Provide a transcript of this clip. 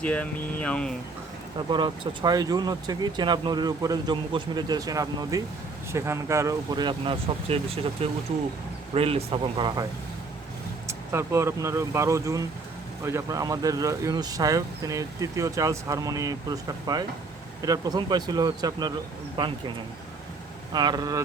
জেমিয়ং। তারপর হচ্ছে 6 জুন হচ্ছে কি চেনাব নদীর উপরে, জম্মু কাশ্মীরের যে চেনাব নদী, সেখানকার উপরে আপনার বিশ্বের সবচেয়ে উঁচু রেল স্থাপন করা হয়। তারপর আপনার 12 জুন ওই যে আপনার আমাদের ইউনুস সাহেব, তিনি তৃতীয় চার্লস হারমোনি পুরস্কার পায়। এটার প্রথম পাইছিল হচ্ছে আপনার বান কি মুন। আর